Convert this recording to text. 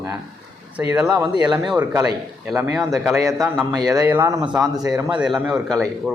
So இதெல்லாம் வந்து எல்லாமே ஒரு கலை. எல்லாமே அந்த கலையை தான் நம்ம எதையெல்லாம் நம்ம சார்ந்து செய்கிறோமோ அது எல்லாமே ஒரு கலை. ஒரு.